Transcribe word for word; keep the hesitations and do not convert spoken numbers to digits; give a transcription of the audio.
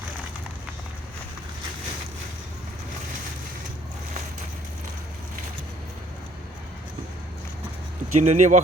กินอันนี้บ่